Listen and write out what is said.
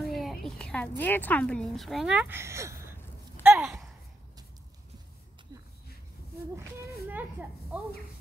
Ik ga weer trampoline springen. We beginnen met de.